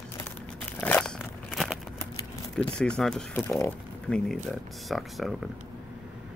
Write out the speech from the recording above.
Packs. Good to see it's not just football Panini that sucks to open.